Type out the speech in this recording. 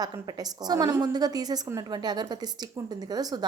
పక్కన పెట్టేసుకోవాలి. సో మనం ముందుగా తీసేసుకున్నటువంటి అగరబత్తి స్టిక్ ఉంటుంది కదా, సో